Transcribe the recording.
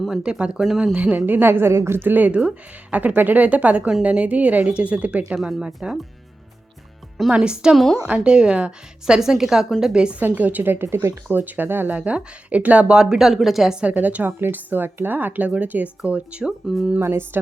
అంటే 11 మందేనండి. నాకు సరిగ్గా గుర్తులేదు. అక్కడ పెట్టడం అయితే 11 అనేది రెడీ చేసి అయితే పెట్టామన్నమాట. మన ఇష్టము, అంటే సరి సంఖ్య కాకుండా బేసి సంఖ్య వచ్చేటట్టయితే పెట్టుకోవచ్చు కదా. అలాగా ఇట్లా బార్బీ డాల్ కూడా చేస్తారు కదా చాక్లెట్స్తో, అట్లా కూడా చేసుకోవచ్చు, మన ఇష్టం.